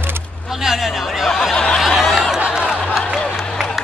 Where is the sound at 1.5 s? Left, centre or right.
Left.